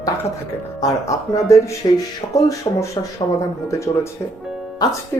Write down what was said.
টাকা থাকে না। আর আপনাদের সেই সকল সমস্যার সমাধান হতে চলেছে আজকের।